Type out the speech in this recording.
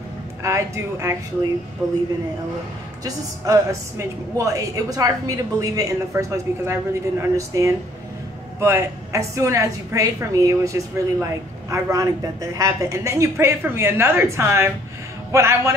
I do actually believe in it a little, just a smidge. Well, it was hard for me to believe it in the first place because I really didn't understand. But as soon as you prayed for me, it was just really like ironic that that happened. And then you prayed for me another time when I wanted.